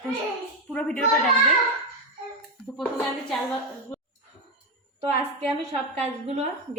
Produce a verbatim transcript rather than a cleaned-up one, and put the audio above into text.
তো পুরো ভিডিওটা দেখবেন। তো প্রথমে আমি চাল, তো আজকে আমি সব কাজগুলো।